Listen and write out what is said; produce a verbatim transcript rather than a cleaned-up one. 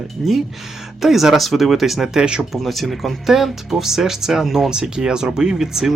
Ні. Та й зараз ви дивитесь не те, що повноцінний контент, бо все ж це анонс, який я зробив від сили.